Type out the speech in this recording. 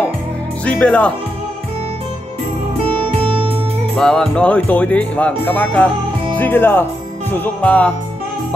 JBL. Vâng, nó hơi tối tí. Vâng, các bác JBL sử dụng.